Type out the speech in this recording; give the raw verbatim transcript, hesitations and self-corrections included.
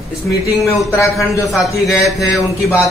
इस मीटिंग में उत्तराखंड जो साथी गए थे उनकी बात।